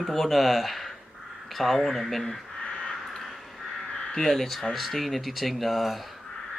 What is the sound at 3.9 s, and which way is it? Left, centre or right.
Speech, centre.